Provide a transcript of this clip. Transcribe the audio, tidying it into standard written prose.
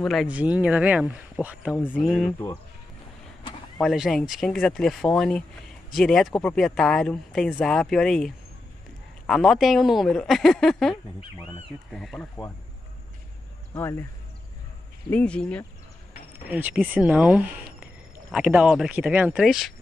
Muradinha, tá vendo? Portãozinho. Olha, gente, quem quiser telefone, direto com o proprietário, tem zap, olha aí. Anotem aí o número. Tem gente morando aqui, tem roupa na corda. Olha, lindinha. Gente, piscinão. Aqui da obra aqui, tá vendo? Três.